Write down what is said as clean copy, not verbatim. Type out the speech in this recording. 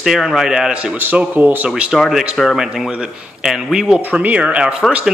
Staring right at us. It was so cool, so we started experimenting with it, and we will premiere our first